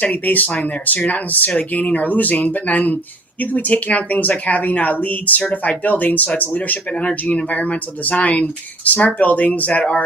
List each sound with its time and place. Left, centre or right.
0.0 s speech: left